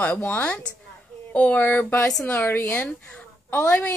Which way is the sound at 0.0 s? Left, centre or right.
Left.